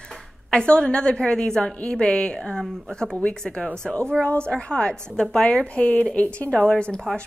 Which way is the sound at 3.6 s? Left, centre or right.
Left.